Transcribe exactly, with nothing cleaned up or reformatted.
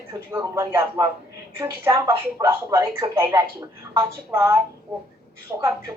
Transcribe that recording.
Kötü yorumlar yazmazdım. Çünki sənin başını buraxıblar ey köpəklər kimi. Açıblar o sokak.